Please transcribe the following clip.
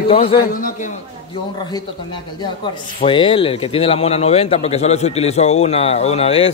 Entonces, hay uno que dio un rojito también aquel día, ¿acuerdas? Fue él el que tiene la mona 90 porque solo se utilizó una de esas.